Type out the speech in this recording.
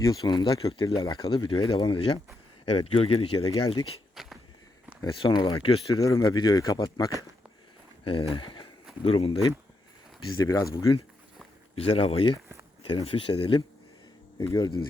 Yıl sonunda kökleriyle alakalı videoya devam edeceğim. Evet, gölgelik yere geldik. Evet, son olarak gösteriyorum ve videoyu kapatmak durumundayım. Biz de biraz bugün güzel havayı teneffüs edelim. Ve gördüğünüz